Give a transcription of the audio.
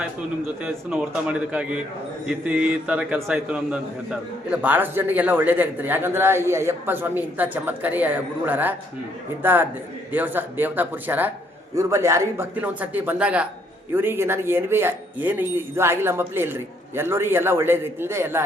ಆಯ್ತು ನಿಮ್ಮ ಜೊತೆ ಹೆಸರು ವ್ರತ ಮಾಡಿದಕ್ಕಾಗಿ ಈ ಥರ ಕೆಲಸ ಆಯ್ತು ನಮ್ದು ಅಂತ ಹೇಳ್ತಾರೆ. ಇಲ್ಲ, ಭಾಳಷ್ಟು ಜನರಿಗೆಲ್ಲ ಒಳ್ಳೇದೇ ಆಗ್ತದೆ. ಯಾಕಂದ್ರೆ ಈ ಅಯ್ಯಪ್ಪ ಸ್ವಾಮಿ ಇಂಥ ಚಮತ್ಕಾರಿ ಗುರುಗಳಾರ, ಇಂಥ ದೇವತಾ ಪುರುಷರ, ಇವ್ರ ಬಲ್ಲಿ ಯಾರಿಗೂ ಭಕ್ತಿಲ್ಲ. ಒಂದು ಸರ್ತಿ ಬಂದಾಗ ಇವರಿಗೆ ನನಗೆ ಏನು ಭೀ ಏನು ಇದು ಆಗಿಲ್ಲ ಅಂಬಪ್ಲೇ ಇಲ್ರಿ. ಎಲ್ಲರಿಗೆ ಎಲ್ಲ ಒಳ್ಳೆ ರೀತಿಯಿಂದ ಎಲ್ಲ.